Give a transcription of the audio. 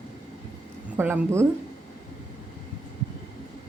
குழம்பு.